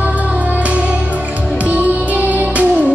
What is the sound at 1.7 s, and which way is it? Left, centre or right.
Music, right.